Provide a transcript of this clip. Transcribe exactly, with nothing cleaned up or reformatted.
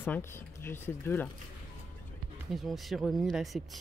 J'ai ces deux là. Ils ont aussi remis là ces petits.